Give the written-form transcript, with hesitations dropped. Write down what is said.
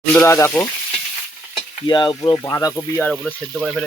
বন্ধুরা দেখো, পিয়া পুরো বাঁধাকপি আর ওগুলো সেদ্ধ করে ফেলে।